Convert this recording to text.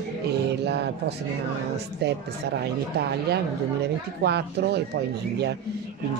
E la prossima step sarà in Italia nel 2024 e poi in India. Quindi.